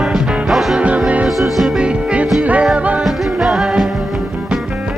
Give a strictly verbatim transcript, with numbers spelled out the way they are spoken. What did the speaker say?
Crossing the Mississippi into heaven tonight.